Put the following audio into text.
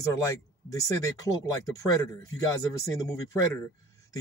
Are like, they say they cloak like the Predator. If you guys ever seen the movie Predator,